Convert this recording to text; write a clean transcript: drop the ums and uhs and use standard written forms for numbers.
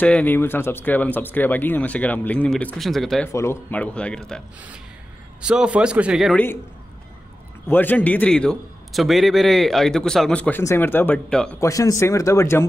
ನೀವು channel subscribe ಆಗಿ ನಮ್ಮ ಇನ್ಸ್ಟಾಗ್ರಾಮ್ ಲಿಂಕ್ ನಿಮಗೆ ಡಿಸ್ಕ್ರಿಪ್ಷನ್ ಸಿಗುತ್ತೆ, ಫಾಲೋ ಮಾಡಬಹುದಾಗಿರುತ್ತೆ. ಸೊ ಫಸ್ಟ್ ಕ್ವಶನ್ಗೆ ನೋಡಿ, ವರ್ಷನ್ D3 ಇದು. ಸೊ ಬೇರೆ ಬೇರೆ ಇದಕ್ಕೂ ಸಹ almost question same ಇರ್ತವೆ, but question same ಇರ್ತವೆ, ಬಟ್.